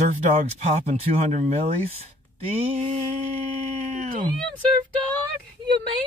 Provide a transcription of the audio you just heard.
Surf Dog's popping 200 millies. Damn. Damn, Surf Dog, you made